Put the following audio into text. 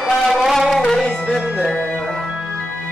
I've always been there.